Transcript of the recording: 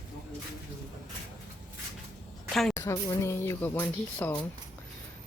ทางครับวันนี้อยู่กับวันที่2